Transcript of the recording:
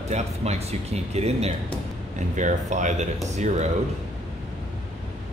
Depth mics, you can't get in there and verify that it's zeroed.